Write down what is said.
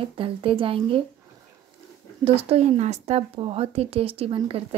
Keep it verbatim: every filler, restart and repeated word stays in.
तलते जाएंगे। दोस्तों ये नाश्ता बहुत ही टेस्टी बनकर।